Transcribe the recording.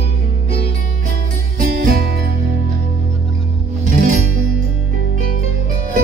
(no speech)